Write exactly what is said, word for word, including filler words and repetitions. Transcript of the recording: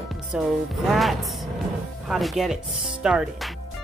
So that's how to get it started.